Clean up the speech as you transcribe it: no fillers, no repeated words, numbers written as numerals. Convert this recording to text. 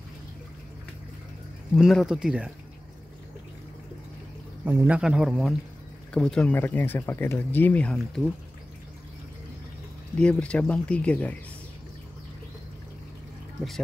Benar atau tidak? Menggunakan hormon, kebetulan mereknya yang saya pakai adalah Jimmy Hantu. Dia bercabang 3 guys.